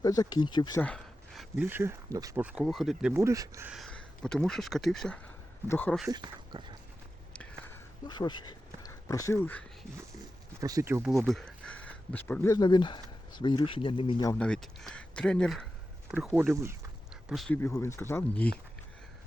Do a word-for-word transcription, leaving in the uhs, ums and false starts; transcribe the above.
Закінчився. Більше на спортшколу ходити не будеш, тому що скатився до хорошистів, каже. Ну що ж, просив, просити його було би безполезно, він свої рішення не міняв. Навіть тренер приходив, просив його, він сказав ні.